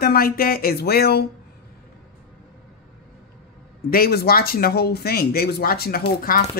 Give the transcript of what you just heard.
like that as well. They was watching the whole thing. They was watching the whole conflict.